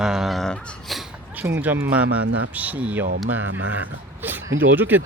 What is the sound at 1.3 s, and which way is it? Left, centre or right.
Speech, right.